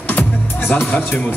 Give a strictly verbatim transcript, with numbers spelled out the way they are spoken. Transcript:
მზად ხარ ჩემო?